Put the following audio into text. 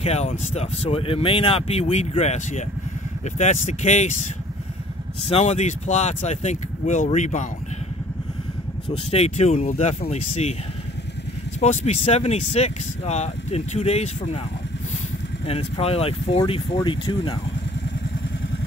And stuff, so it may not be weedgrass yet. If that's the case, some of these plots I think will rebound. So stay tuned, we'll definitely see. It's supposed to be 76 in 2 days from now, and it's probably like 40, 42 now.